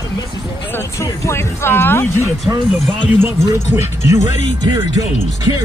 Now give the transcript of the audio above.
So 2.5. I need you to turn the volume up real quick. You ready? Here it goes.